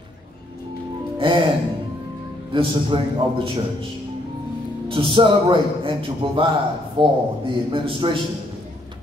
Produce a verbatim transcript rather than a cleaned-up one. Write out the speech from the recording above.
And discipline of the church, to celebrate and to provide for the administration.